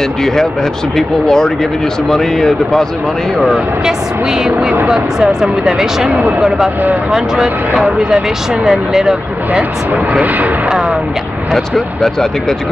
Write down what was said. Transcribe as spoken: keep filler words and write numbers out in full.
And do you have, have some people already giving you some money, uh, deposit money, or? Yes, we, we've got uh, some reservation. We've got about a hundred uh, reservation and letter of intent. Okay. Um, yeah. That's good. That's I think that's a good.